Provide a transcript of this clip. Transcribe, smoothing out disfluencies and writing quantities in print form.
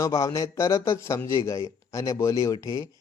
મનોભાવને તરત જ સમજી ગઈ અને બોલી ઉઠી.